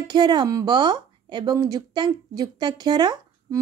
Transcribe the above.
ଅକ୍ଷର ମ୍ବ ଏବଂ ଯୁକ୍ତାକ୍ଷର।